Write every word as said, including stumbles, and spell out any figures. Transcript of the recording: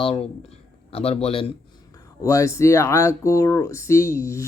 আবার বলেন ওয়াসিআ কুরসিয়ুহুল।